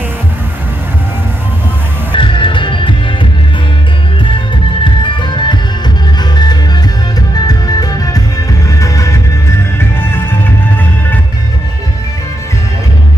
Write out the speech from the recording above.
(no speech)